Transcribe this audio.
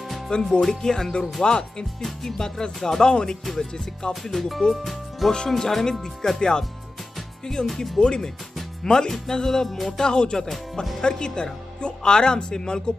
तो बॉडी के अंदर वात एंड पित्त की मात्रा ज्यादा होने की वजह से काफी लोगों को वॉशरूम जाने में दिक्कतें आती है, क्योंकि उनकी बॉडी में मल इतना ज्यादा मोटा हो जाता है पत्थर की तरह कि वो आराम से मल को।